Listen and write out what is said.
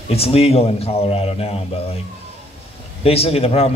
It's legal in Colorado now, but like, basically the problem